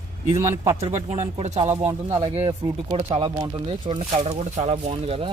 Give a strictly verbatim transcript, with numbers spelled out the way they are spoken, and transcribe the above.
ఇది మనకి పచ్చడి పట్టుకోవడానికి కూడా చాలా బాగుంటుంది, అలాగే ఫ్రూట్ కూడా చాలా బాగుంటుంది. చూడండి, కలర్ కూడా చాలా బాగుంది కదా.